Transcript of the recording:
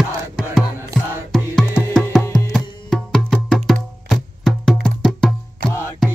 हाथ बढ़ाना साथी रे।